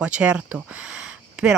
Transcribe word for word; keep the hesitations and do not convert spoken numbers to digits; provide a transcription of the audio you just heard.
Certo, però.